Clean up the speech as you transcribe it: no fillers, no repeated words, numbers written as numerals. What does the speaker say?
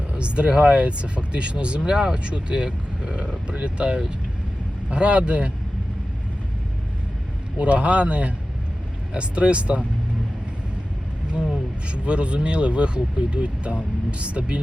Здригається фактично земля, чути, як прилітають гради, урагани, С-300. Ну, щоб ви розуміли, вихлопи йдуть там стабільно.